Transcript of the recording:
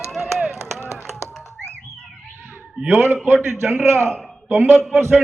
7 ಕೋಟಿ ಜನರ 90%